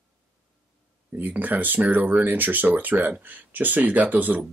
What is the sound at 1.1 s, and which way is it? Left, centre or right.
Speech, right.